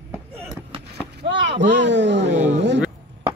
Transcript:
Oh.